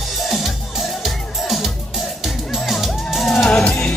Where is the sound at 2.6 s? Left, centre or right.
Centre.